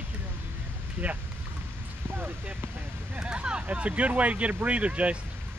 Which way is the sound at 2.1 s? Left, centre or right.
Right.